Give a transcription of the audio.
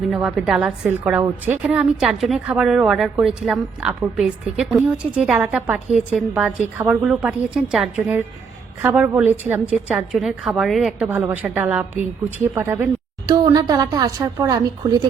বিভিন্নভাবে ডালা সেল করা হচ্ছে। এখানে আমি চারজনের খাবারের অর্ডার করেছিলাম আপুর পেজ থেকে। উনি হচ্ছে যে ডালাটা পাঠিয়েছেন বা যে খাবারগুলো পাঠিয়েছেন, চারজনের খাবার বলেছিলাম যে চারজনের খাবারের একটা ভালোবাসার ডালা আপনি গুছিয়ে পাঠাবেন। তো ওনার ডালাটা আসার পর আমি খুলে।